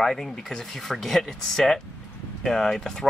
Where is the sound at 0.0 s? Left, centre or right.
Centre.